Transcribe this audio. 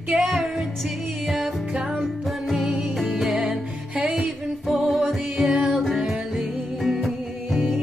Guarantee of company and haven for the elderly.